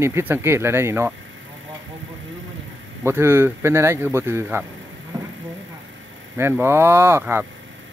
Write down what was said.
นี่ผิดสังเกตแล้วได้นี่เนาะ บ่ ผมบ่ถือมื้อนี้ บ่ถือ เป็นจั่งใดคือบ่ถือครับ มันหนักถุงครับ แม่นบ่ครับ